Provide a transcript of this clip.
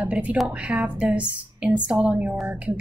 But if you don't have those installed on your